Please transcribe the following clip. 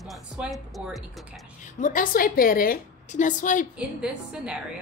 Want Swipe or EcoCash? Muda swipe here? Tina swipe. In this scenario,